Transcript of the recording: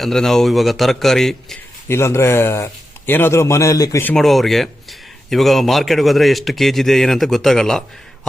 ಅಂದರೆ ನಾವು ಇವಾಗ ತರಕಾರಿ ಇಲ್ಲಾಂದರೆ ಏನಾದರೂ ಮನೆಯಲ್ಲಿ ಕೃಷಿ ಮಾಡುವವರಿಗೆ ಇವಾಗ ಮಾರ್ಕೆಟ್ಗೆ ಹೋದರೆ ಎಷ್ಟು ಕೆಜಿ ಇದೆ ಏನಂತ ಗೊತ್ತಾಗಲ್ಲ.